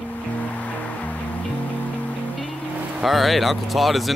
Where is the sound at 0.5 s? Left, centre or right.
Left.